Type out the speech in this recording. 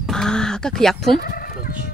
아, 아까 그 약품? 그렇지.